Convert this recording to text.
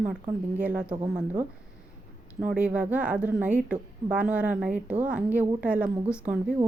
ಮಾಡ್ಕೊಂಡು ಬಿಂದಿಗೆ ಎಲ್ಲ ತೊಗೊಂಬಂದರು ನೋಡಿ. ಇವಾಗ ಅದ್ರ ನೈಟು, ಭಾನುವಾರ ನೈಟು ಹಂಗೆ ಊಟ ಎಲ್ಲ ಮುಗಿಸ್ಕೊಂಡ್ವಿ.